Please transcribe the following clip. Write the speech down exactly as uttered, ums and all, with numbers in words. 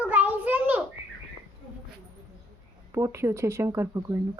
પોઠિયો છે શંકર ભગવાનનો.